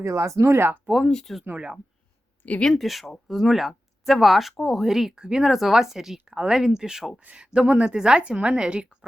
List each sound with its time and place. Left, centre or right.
0.0 s speech: right
0.4 s speech: right
1.0 s speech: centre
1.5 s a woman's voice: right
2.7 s a woman's voice: centre